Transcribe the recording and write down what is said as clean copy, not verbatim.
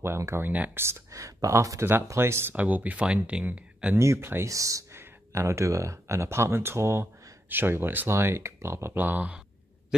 Where I'm going next. But after that place, I will be finding a new place and I'll do an apartment tour, show you what it's like, blah, blah, blah.